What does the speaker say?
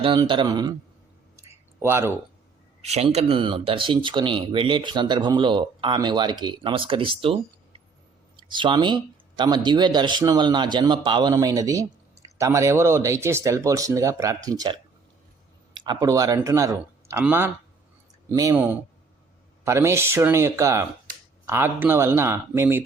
తదనంతరం వారు శంకరులను దర్శించుకుని వెళ్ళే సందర్భంలో ఆమె వారికి నమస్కరిస్తూ, స్వామి, తమ దివ్య దర్శనం వలన నా జన్మ పావనమైనది, తమరెవరో దయచేసి తెలపవలసిందిగా ప్రార్థించారు. అప్పుడు వారు అంటున్నారు, అమ్మా, మేము పరమేశ్వరుని యొక్క ఆజ్ఞ వలన మేము ఈ